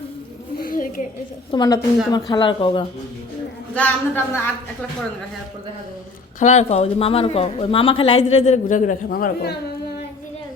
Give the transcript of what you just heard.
তোমার না, তুমি তোমার খালার কও গা। যা, আপনার 1 লাখ করেন গা, এরপর দেখা যাবে। খালার কও, ওই যে মামার কও, ওই মামা খালি আইজরে আইজরে ঘুরে ঘুরে খায়, মামার কও।